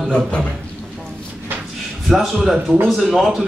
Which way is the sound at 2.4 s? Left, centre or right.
Centre.